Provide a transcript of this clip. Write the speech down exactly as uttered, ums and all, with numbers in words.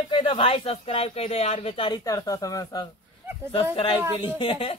कह दो भाई, सब्सक्राइब कर दे यार, बेचारी तरसा समय सब सब्सक्राइब के लिए।